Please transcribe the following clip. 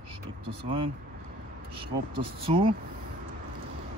Steckt das rein, schraubt das zu.